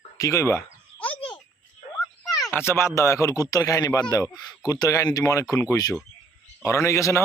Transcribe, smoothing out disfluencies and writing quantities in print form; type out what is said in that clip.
কি কইবা? আচ্ছা বাদ দাও এখন কুত্তার কাহিনী বাদ দাও। কুত্তার কাহিনী তুমি অনেকক্ষণ কইছো, অরণ হয়ে গেছে না?